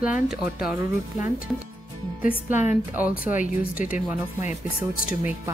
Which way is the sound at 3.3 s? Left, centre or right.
Left.